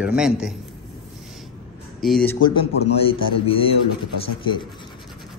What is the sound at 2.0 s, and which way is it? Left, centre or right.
Speech, centre.